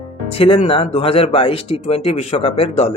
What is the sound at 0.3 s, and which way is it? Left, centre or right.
Speech, left.